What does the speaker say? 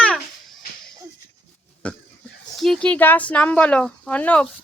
কি কি গাছ নাম বলো অর্ণব।